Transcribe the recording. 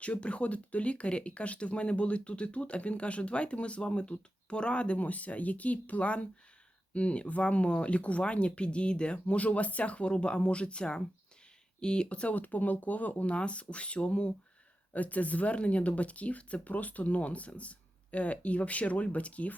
Чи ви приходите до лікаря і кажете: "В мене болить тут і тут", а він каже: "Давайте ми з вами тут порадимося, який план вам лікування підійде. Може, у вас ця хвороба, а може, ця". І оце от помилкове у нас у всьому, це звернення до батьків, це просто нонсенс. І взагалі роль батьків.